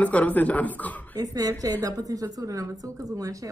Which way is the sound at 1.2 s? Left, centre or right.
Right.